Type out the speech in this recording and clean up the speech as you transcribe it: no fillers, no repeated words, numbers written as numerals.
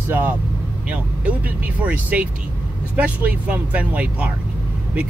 You know, it would be for his safety, especially from Fenway Park.